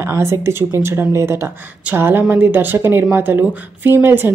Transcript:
ఆసక్తి చూపించడం లేదట. చాలామంది దర్శక నిర్మాతలు ఫీమేల్.